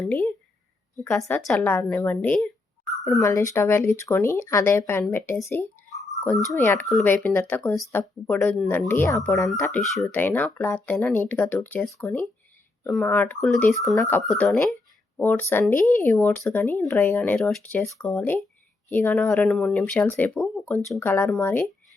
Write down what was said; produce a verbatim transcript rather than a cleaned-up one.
కాస్త చల్లారనివ్వండి. ఇప్పుడు మళ్ళీ స్టవ్ వెలిగించుకొని అదే ప్యాన్ పెట్టేసి కొంచెం అటుకులు వేపిన తర్వాత కొంచెం తప్పు పొడి ఉందండి, ఆ పొడి అంతా టిష్యూతో అయినా క్లాత్ అయినా నీట్గా తుడిచేసుకొని మా అటుకులు తీసుకున్న కప్పుతోనే ఓట్స్ అండి, ఈ ఓట్స్ కానీ డ్రైగానే రోస్ట్ చేసుకోవాలి. ఇక రెండు మూడు నిమిషాల సేపు కొంచెం కలర్ మారి.